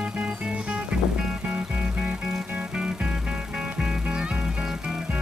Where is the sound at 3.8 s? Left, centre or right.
Centre.